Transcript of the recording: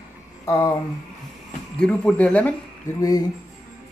Did we put the lemon? Did we?